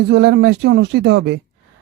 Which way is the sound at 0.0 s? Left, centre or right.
Right.